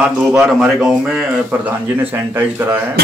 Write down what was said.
दो बार हमारे गांव में प्रधान जी ने सैनिटाइज कराया है।